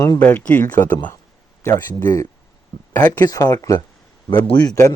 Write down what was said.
Belki ilk adımı. Ya şimdi herkes farklı ve bu yüzden.